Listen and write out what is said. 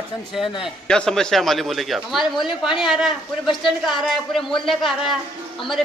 सेन है। क्या समस्या है माली मोहल्ले की आपकी? हमारे मोहल्ले में पानी आ रहा है, पूरे बस स्टैंड का आ रहा है, पूरे मोहल्ले का आ रहा है। हमारे।